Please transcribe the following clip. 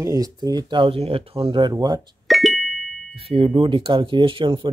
Is 3800 watt. If you do the calculation for